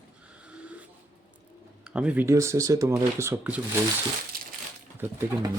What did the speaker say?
আমি ভিডিও শেষে তোমাদেরকে সব কিছু বলছি কোথার থেকে।